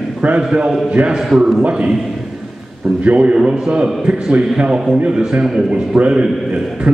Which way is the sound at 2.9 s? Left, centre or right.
Right.